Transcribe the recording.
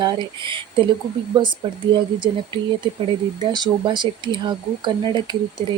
Telugu big boss ಸ್ಪರ್ಧಿಯಾಗಿ ಜನಪ್ರಿಯತೆ ಪಡೆದಿದ್ದ ಶೋಭಾ ಶೆಟ್ಟಿ ಹಾಗೂ ಕನ್ನಡ ಕಿರುತೆರೆ.